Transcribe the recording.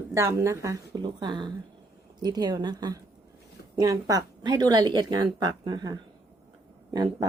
ดำนะคะ คุณลูกค้า detail นะคะ งานปักให้ดูรายละเอียดงานปักนะคะ งานปัก